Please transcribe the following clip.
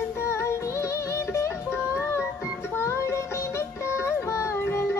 நீந்தி வா, வாழ நினைத்தால் வாழலாம்.